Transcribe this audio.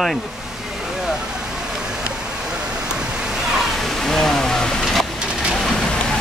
Yeah.